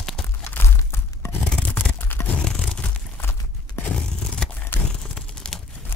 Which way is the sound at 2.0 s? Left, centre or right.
Left.